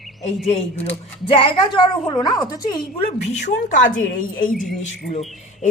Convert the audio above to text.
এই যে এইগুলো জায়গা জড়ো হলো না, অথচ এইগুলো ভীষণ কাজের। এই জিনিসগুলো।